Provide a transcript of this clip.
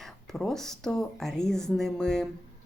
Просто різними.